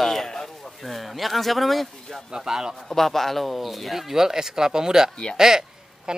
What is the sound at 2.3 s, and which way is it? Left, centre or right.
Speech, right.